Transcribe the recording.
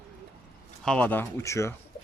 Havada uçuyor.